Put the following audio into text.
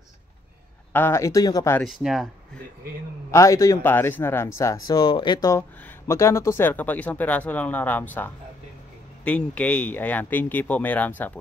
Ah, ito yung kapares niya. Hindi, Ah, ito yung pares na Ramsa. So, ito, magkano to, sir, kapag isang piraso lang na Ramsa? 10K. 10K. Ayan, 10K po, may Ramsa po.